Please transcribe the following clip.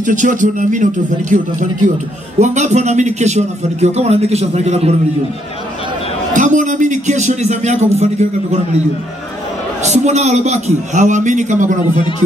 Chochote unaamini utafanikiwa, utafanikiwa tu. Wangapi wanaamini kesho wanafanikiwa? Kama unaamini kesho wanafanikiwa, mikono miwili juu. Kama unaamini kesho ni zamu yako kufanikiwa, weka mikono miwili juu. Simona walobaki hawaamini kama kuna kufanikiwa.